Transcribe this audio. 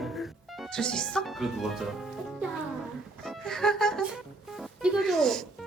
들 수 있어? 그래도 멋져. 야. 이거 줘.